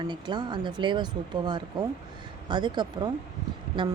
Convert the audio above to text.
பண்ணிக்கலாம். அந்த ஃப்ளேவர் சூப்பராக இருக்கும். அதுக்கப்புறம் நம்ம.